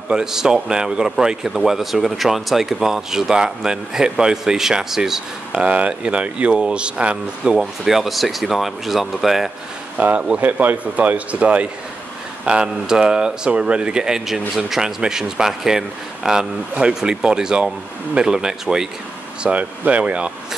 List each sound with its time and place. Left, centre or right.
0.1 s speech: centre
5.6 s speech: right
7.5 s speech: centre
9.9 s speech: right